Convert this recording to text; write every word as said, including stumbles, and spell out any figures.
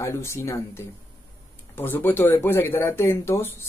Alucinante. Por supuesto, después hay que estar atentos.